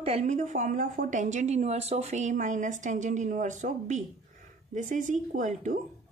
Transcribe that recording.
Tell me the formula for tangent inverse of A minus tangent inverse of B. This is equal to